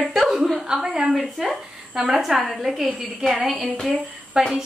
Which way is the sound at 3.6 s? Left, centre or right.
Centre.